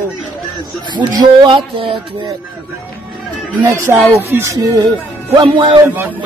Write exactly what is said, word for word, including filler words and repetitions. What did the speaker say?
Fout jo a tèt, nèg sa ofisye, kwa mwen yo.